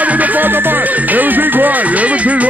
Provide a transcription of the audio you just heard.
In the front of mine. Everything right, everything.